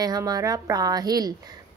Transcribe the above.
हमारा प्राहिल।